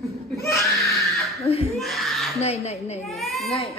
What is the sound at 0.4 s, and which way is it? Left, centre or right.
Baby cry, centre.